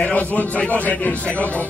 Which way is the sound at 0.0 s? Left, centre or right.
Left.